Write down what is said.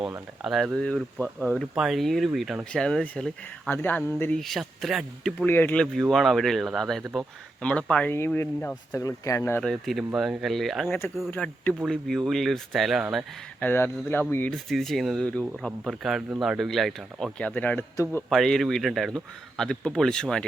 പോകുന്നുണ്ട്. അതായത് ഒരു പഴയൊരു വീടാണ്. പക്ഷേ അതെന്ന് വെച്ചാൽ അതിന്റെ അന്തരീക്ഷം അത്ര അടിപൊളിയായിട്ടുള്ള വ്യൂ ആണ് അവിടെ ഉള്ളത്. അതായത് ഇപ്പോൾ നമ്മുടെ പഴയ വീടിന്റെ അവസ്ഥകൾ, കിണർ, തിരുമ്പകല്ല്, അങ്ങനത്തെ ഒക്കെ ഒരു അടിപൊളി വ്യൂ ഉള്ളൊരു സ്ഥലമാണ്. യഥാർത്ഥത്തിൽ ആ വീട് സ്ഥിതി ചെയ്യുന്നത് ഒരു റബ്ബർ കാടിന് നടുവിലായിട്ടാണ്. ഓക്കെ, അതിനടുത്ത് പഴയൊരു വീടുണ്ടായിരുന്നു, അതിപ്പോൾ പൊളിച്ചു മാറ്റി.